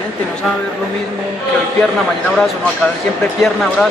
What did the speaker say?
Gente no sabe ver lo mismo que hoy pierna, mañana brazo, no, acá siempre pierna, brazo.